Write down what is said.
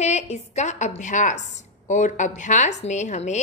है इसका अभ्यास, और अभ्यास में हमें।